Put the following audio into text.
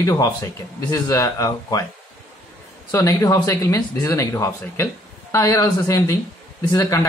Negative half cycle. This is a coil. So negative half cycle means this is a negative half cycle. Now here also same thing. This is a conductor.